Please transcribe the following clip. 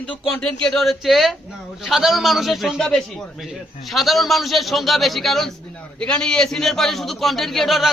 কিন্তু কন্টেন্ট ক্রিয়েটরের চেয়ে সাধারণ মানুষের সংখ্যা বেশি, সাধারণ মানুষের সংখ্যা বেশি, কারণ এখানে এসিনের পাশে শুধু কন্টেন্ট ক্রিয়েটররা।